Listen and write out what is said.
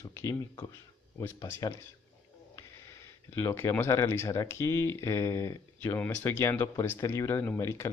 O químicos o espaciales. Lo que vamos a realizar aquí, yo me estoy guiando por este libro de Numerical.